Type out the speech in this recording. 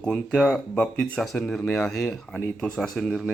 कोणत्या बाबतीत शासन निर्णय आहे आणि तो शासन निर्णय.